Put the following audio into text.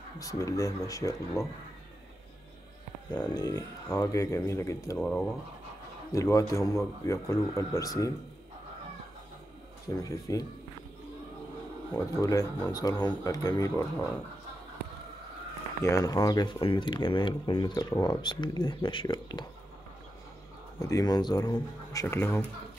بسم الله ما شاء الله، يعني حاجة جميلة جدا وروعة. دلوقتي هم بياكلوا البرسيم زي ما شايفين، ودول منظرهم الجميل والرائع، يعني حاجة في قمة الجمال وقمة الروعة. بسم الله ما شاء الله. ودي منظرهم وشكلهم.